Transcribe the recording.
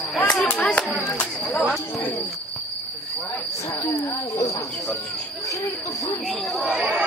Satu.